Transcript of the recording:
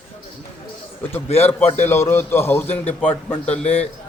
ಇವತ್ತು ಬಿ.ಆರ್. ಪಾಟೀಲ್ ಅವರು ಇವತ್ತು ಹೌಸಿಂಗ್ ಡಿಪಾರ್ಟ್ಮೆಂಟಲ್ಲಿ.